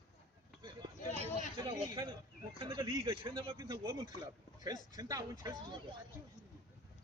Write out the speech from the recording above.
现在我看那个 league 全他妈变成 women club，全大温全是女的。就是女的。